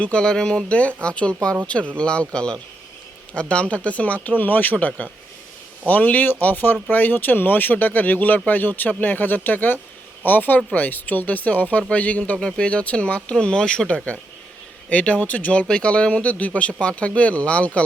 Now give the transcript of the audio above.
Blue কালারের মধ্যে আঁচল পার হচ্ছে লাল কালার। আর দাম থাকতেছে মাত্র 900 টাকা। Only offer price হচ্ছে 900 টাকা। রেগুলার প্রাইস হচ্ছে আপনি 1000 টাকা। অফার প্রাইস চলতেছে, অফার প্রাইসে কিন্তু আপনার পেয়ে যাচ্ছেন মাত্র 900 টাকায়। এটা হচ্ছে জলপাই কালারের মধ্যে, দুই পাশে পাড় থাকবে লাল কালার।